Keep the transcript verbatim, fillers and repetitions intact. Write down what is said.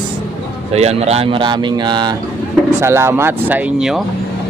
So yan, maraming maraming ah, salamat sa inyo.